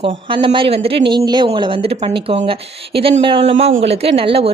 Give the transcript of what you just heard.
அந்த மாதிரி வந்துட்டு நீங்களே உங்களை வந்துட்டு பண்ணிக்கோங்க. இதன் மூலமாக உங்களுக்கு நல்ல ஒரு